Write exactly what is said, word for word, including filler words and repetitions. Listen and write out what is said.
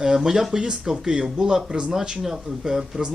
Моя поїздка в Київ була призначення, е, призначена.